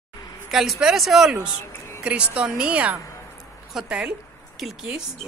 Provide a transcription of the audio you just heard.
Καλησπέρα σε όλους. Κριστονία Hotel, Κιλκίς.